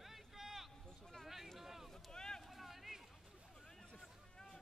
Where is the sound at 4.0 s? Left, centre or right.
Centre.